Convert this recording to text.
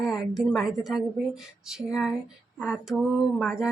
একদিন বাড়িতে থাকবে, সে এত বাজার।